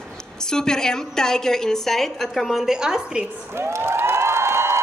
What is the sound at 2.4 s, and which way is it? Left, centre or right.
Speech, centre.